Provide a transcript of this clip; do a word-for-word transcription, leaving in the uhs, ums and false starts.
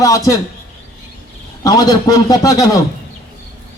আছেন, আমাদের কলকাতা কেন?